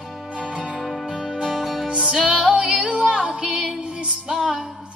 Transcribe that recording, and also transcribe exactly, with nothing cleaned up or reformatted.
So you walk in this bar.